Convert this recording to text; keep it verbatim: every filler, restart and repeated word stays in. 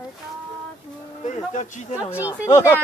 Bây giờ cho chi thế nào?